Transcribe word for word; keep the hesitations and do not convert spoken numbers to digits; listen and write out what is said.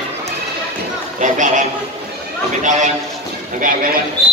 Rabakan. Kapitawan. Nagagawan.